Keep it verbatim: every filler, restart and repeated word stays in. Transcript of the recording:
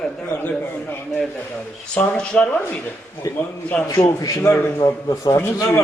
Ördek hariç. Nerede hariç? Sarnıçlar var mıydı? Olmaz mı? Sarnıç. Çoğu kişinin evinin altında sarnıç. Fıçılar.